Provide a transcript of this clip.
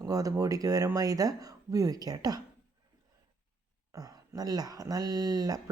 ഗോതമ്പ് പൊടിക്ക് പകരം മൈദ ഉപയോഗിക്കാം കേട്ടോ. നല്ല നല്ല.